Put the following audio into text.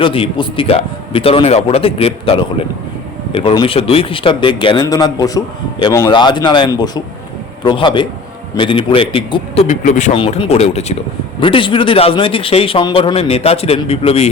বিরোধী পুস্তিকা বিতরণের অপরাধে গ্রেপ্তারও হলেন। এরপর 1902 খ্রিস্টাব্দে জ্ঞানেন্দ্রনাথ বসু এবং রাজনারায়ণ বসু প্রভাবে মেদিনীপুরে একটি গুপ্ত বিপ্লবী সংগঠন গড়ে উঠেছিল। ব্রিটিশ বিরোধী রাজনৈতিক সেই সংগঠনের নেতা ছিলেন বিপ্লবী।